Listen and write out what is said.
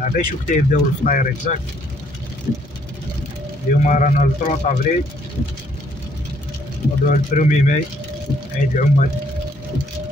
باش وقت يبداو الفطاير exact. اليوم رانا 30 افريل، غدوة 1 ماي عيد العمال.